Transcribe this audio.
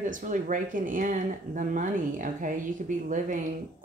That's really raking in the money, okay? You could be living